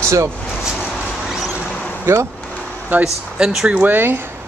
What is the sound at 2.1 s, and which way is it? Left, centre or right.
Speech, right.